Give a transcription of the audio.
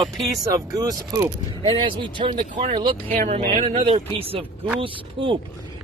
A piece of goose poop. And as we turn the corner, look, cameraman, another piece of goose poop.